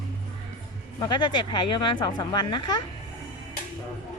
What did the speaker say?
มันก็จะเจ็บแผลอยู่ประมาณ2-3 วันนะคะ